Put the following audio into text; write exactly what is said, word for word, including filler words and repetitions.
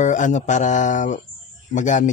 Ano, para magamit.